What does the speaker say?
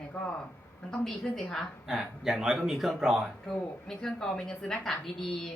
ก็มันต้องดีขึ้นสิคะ อย่างน้อยก็มีเครื่องกรองอะ ถูก มีเครื่องกรองมีเงินซื้อหน้ากากดี